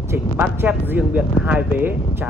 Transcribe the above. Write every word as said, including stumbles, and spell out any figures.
Chỉnh bass treble riêng biệt hai vế trái.